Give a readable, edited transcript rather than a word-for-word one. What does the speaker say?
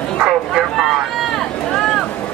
Take your mark.